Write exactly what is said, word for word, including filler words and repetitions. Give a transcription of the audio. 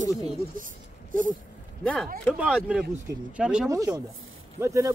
بوس بوس یه بوس. نه تو باید منه بوس کنی. چرا بوس؟ مثلا.